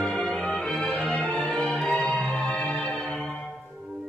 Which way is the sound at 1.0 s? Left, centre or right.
Left.